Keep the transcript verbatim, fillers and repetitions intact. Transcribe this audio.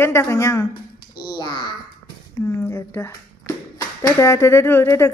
Udah kenyang? Iya. Hmm, ya udah. Dadah, dadah dulu, dadah.